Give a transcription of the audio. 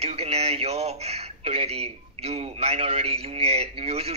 ဒူကနန်ယောဆိုတဲ့ဒီလူ minority လူငယ်လူမျိုးစု။